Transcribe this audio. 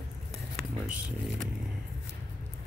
Mercy.